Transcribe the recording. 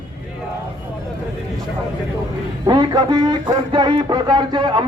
मी कधी कोणत्याही प्रकारचे.